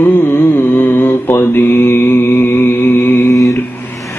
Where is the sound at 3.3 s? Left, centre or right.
Left.